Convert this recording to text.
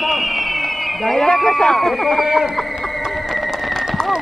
大落下。